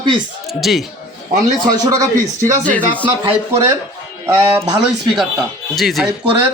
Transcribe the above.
Piece. জি। Only 600 টাকা piece, ঠিক আছে? এটা আপনার 5 কোরের ভালো স্পিকারটা। জি। 5 কোরের।